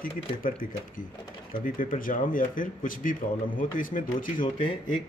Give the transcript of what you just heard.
कि paper pickup की, कभी पेपर जाम या फिर कुछ भी प्रॉब्लम हो तो इसमें दो चीज़ होते हैं। एक।